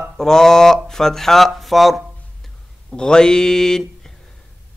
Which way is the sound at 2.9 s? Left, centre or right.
Centre.